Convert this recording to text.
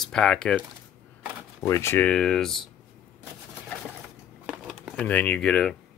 Packet, which is, and then you get a